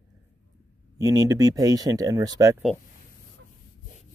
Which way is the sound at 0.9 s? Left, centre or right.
Centre.